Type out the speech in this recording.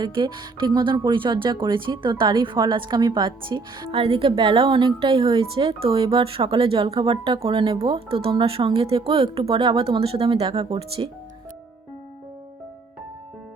ঠিক মতন পরিচর্যা করেছি, তো তারই ফল আজকে আমি পাচ্ছি। আর এদিকে বেলাও অনেকটাই হয়েছে, তো এবার সকালে জলখাবারটা করে নেব। তো তোমরা সঙ্গে থেকো, একটু পরে আবার তোমাদের সাথে আমি দেখা করছি।